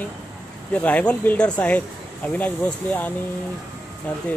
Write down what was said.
जे rival builders आहेत अविनाश भोसले आणि ते.